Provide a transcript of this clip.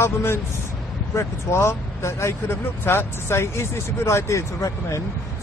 Government's repertoire that they could have looked at to say, is this a good idea to recommend?